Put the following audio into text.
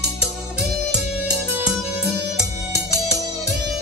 (no speech)